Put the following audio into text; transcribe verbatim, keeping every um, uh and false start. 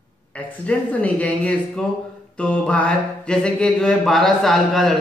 Accident तो नहीं कहेंगे इसको, तो बाहर जैसे कि जो है बारह साल का लड़का।